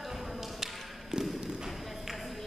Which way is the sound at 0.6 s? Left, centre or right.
Centre.